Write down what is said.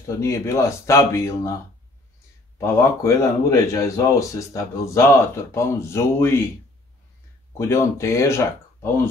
Nije bila stabilna. Pa ovako jedan uređaj zvao se stabilizator, pa on zuji, kud je on težak, pa on